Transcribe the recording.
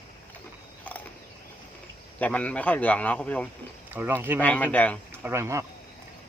แต่มันไม่ค่อยเหลืองเนาะคุณผู้ชม เราลองชิม แป้งมันแดง อร่อยมาก